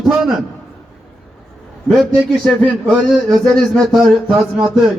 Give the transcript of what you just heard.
Utanın. MEB'deki şefin özel hizmet tazminatı.